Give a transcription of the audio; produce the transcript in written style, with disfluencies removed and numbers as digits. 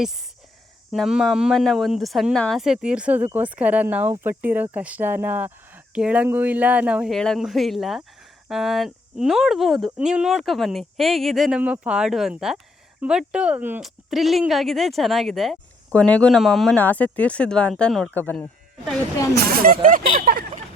ನಮ್ಮ ಅಮ್ಮನ ಒಂದು ಸಣ್ಣ ಆಸೆ ತೀರ್ಸೋದಕ್ಕೋಸ್ಕರ ನಾವು ಪಟ್ಟಿರೋ ಕಷ್ಟನ ಕೇಳಂಗೂ ಇಲ್ಲ, ನಾವು ಹೇಳಂಗೂ ಇಲ್ಲ. ನೋಡ್ಬೋದು ನೀವು, ನೋಡ್ಕೊಬನ್ನಿ ಹೇಗಿದೆ ನಮ್ಮ ಪಾಡು ಅಂತ. ಬಟ್ ಥ್ರಿಲ್ಲಿಂಗ್ ಆಗಿದೆ, ಚೆನ್ನಾಗಿದೆ. ಕೊನೆಗೂ ನಮ್ಮ ಅಮ್ಮನ ಆಸೆ ತೀರ್ಸಿದ್ವಾ ಅಂತ ನೋಡ್ಕೊಬನ್ನಿ.